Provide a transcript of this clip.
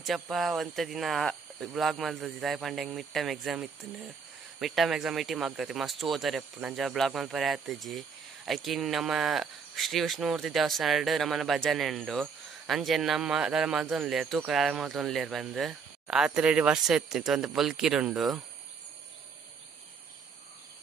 ಚಪ್ಪ ಒಂತ ದಿನ ಬ್ಲಾಗ್ ಮಲ್ತದ ಪಂಡ ಹೆಂಗೆ mid term exam ಇತ್ತು. Mid term exam ಇಟ್ಟಿ ಮಗ್ಗತಿ ಮಸ್ತ್ ಓದಾರೆಪ್ಪು ನಂಜ ಬ್ಲಾಗ್ ಮಲ್ಪರೆ ಆತಜಿ. ಐಕಿ ನಮ್ಮ ಶ್ರೀ ವಿಷ್ಣುಮೂರ್ತಿ ದೇವಸ್ಥಾನ ನಮ್ಮನ ಭಜನೆ ಉಂಡು. ಅಂಚೆ ನಮ್ಮ ಅದರ ಮಲ್ತೊನ್ಲೆ ತೂಕ ಮಲ್ತೊನ್ಲೇರ್ ಬಂದು ರಾತ್ರಿ ವರ್ಷ ಇತ್ತು ಒಂದು ಬೊಲ್ಕಿರುಂಡು.